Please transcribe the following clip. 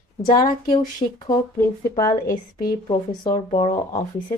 যারা কেউ শিক্ষক, principal, SP, professor, বড় অফিসে।